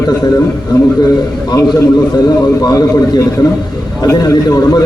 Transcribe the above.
സ്ഥലം, നമുക്ക് ആവശ്യമുള്ള സ്ഥലം അത് പാകപ്പെടുത്തിയെടുക്കണം. അതിന് അതിന്റെ ഉടമ.